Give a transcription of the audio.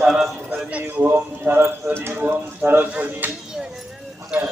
Saraswati Om Saraswati Om Saraswati. அந்த.